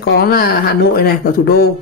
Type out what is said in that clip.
Có là Hà Nội này, ở thủ đô.